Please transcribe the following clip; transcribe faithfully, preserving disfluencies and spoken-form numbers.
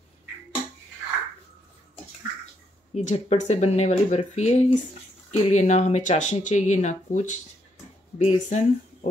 ये झटपट से बनने वाली बर्फ़ी है। इसके लिए ना हमें चाशनी चाहिए ना कुछ। बेसन।